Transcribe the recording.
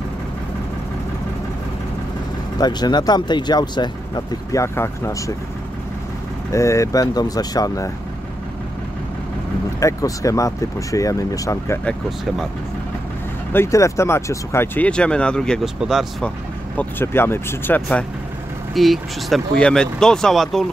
Także na tamtej działce, na tych piachach naszych będą zasiane ekoschematy, posiejemy mieszankę ekoschematów. No i tyle w temacie, słuchajcie, jedziemy na drugie gospodarstwo, podczepiamy przyczepę i przystępujemy do załadunku.